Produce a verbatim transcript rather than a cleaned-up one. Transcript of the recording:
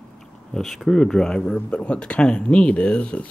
A screwdriver, but what's kind of neat is it's